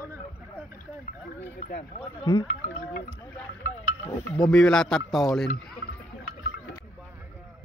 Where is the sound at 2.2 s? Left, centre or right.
Centre.